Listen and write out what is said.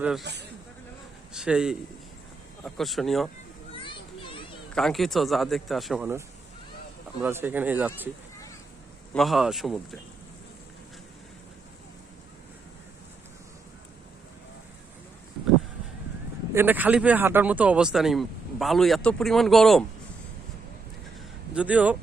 সেই আকর্ষণীয় কাঙ্ক্ষিত যা দেখতে আসে মানুষ, আমরা সেখানেই যাচ্ছি মহাসমুদ্রে। এখানে খালি পায়ে হাঁটার মতো অবস্থা নেই, বালু এত পরিমাণ গরম। যদিও।